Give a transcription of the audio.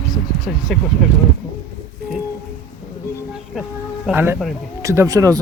1948 roku. Ale czy dobrze rozumiem?